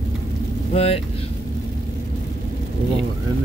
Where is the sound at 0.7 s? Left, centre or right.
Left.